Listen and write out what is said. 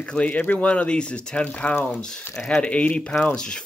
Every one of these is 10 pounds. I had 80 pounds just